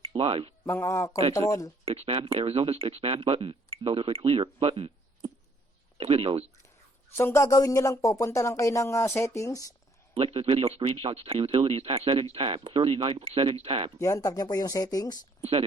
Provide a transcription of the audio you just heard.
Live. Mga control. Expand Arizona expand button. Notify clear button. Videos. So, ang gagawin nyo lang po, punta lang kayo ng settings. Selected video screenshots utilities tab settings tab 39 settings tab. Yan, tap nyo po yung settings. Settings.